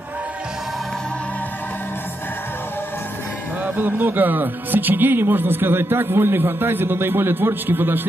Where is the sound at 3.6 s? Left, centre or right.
Right.